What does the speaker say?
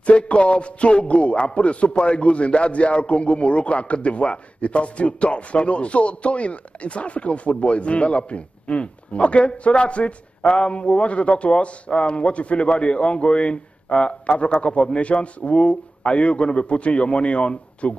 Take off Togo and put the Super Eagles in that DR Congo, Morocco, and Cote d'Ivoire. It's still tough. You know. So Toyin, it's African football. It's developing. Okay, so that's it. We want you to talk to us what you feel about the ongoing Africa Cup of Nations. Who are you going to be putting your money on to